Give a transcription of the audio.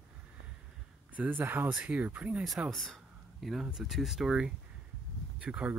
So there's a house here, pretty nice house. You know, it's a two-story, two-car